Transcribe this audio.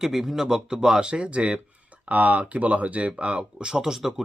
বিভিন্ন বক্তব্য আসে যে কি বলা হয় যে শত শত কোটি।